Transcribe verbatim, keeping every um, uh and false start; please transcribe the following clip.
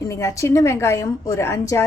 இன்றைக்கி நான் சின்ன வெங்காயம் ஒரு அஞ்சாறு.